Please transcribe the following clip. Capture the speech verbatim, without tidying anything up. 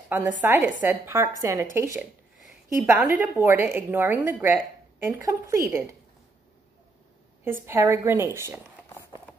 On the side it said Park Sanitation. He bounded aboard it, ignoring the grit, and completed his peregrination.